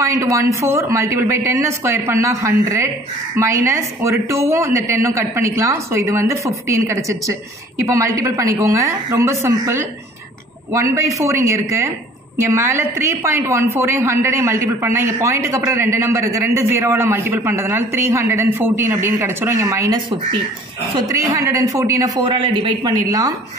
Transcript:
0.14 multiple by 10 square பண்ணால் 100 minus ஒரு 2வும் இந்த 10ம் கட் பண்ணிக்கலாம். ஸோ இது வந்து 15 கிடச்சிருச்சு. இப்போ மல்டிபிள் பண்ணிக்கோங்க, ரொம்ப சிம்பிள். 1/4 இங்கே இருக்குது. இங்கே மேலே 3.14ஐயும் 100ஐயும் மல்டிபிள் பண்ணால் இங்கே பாயிண்ட்டுக்கு அப்புறம் ரெண்டு நம்பர் இருக்குது, ரெண்டு ஜீரோவால் மல்டிபிள் பண்ணுறதுனால 314 அப்படின்னு கிடச்சிரும். இங்கே மைனஸ் 50. ஸோ 314ஐ 4ஆல் டிவைட் பண்ணிடலாம்.